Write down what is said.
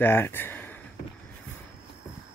That.